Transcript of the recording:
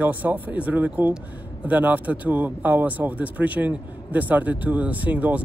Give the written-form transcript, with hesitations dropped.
Yourself is really cool. Then after 2 hours of this preaching, they started to sing those.